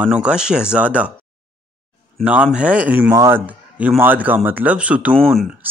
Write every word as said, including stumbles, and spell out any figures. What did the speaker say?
का शहज़ादा। नाम है इमाद। इमाद का मतलब सुतून।